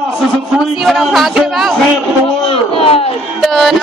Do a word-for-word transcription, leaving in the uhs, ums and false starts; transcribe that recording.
See what I'm talking about? The